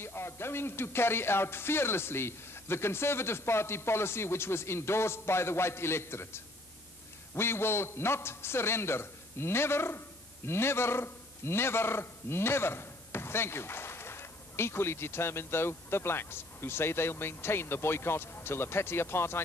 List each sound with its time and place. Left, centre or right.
0.0 s a man's voice: left